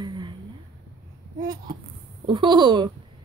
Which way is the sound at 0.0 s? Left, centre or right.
Centre.